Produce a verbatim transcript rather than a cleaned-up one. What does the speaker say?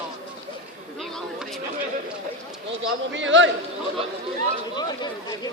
สองสองบ่มีเฮ้ย.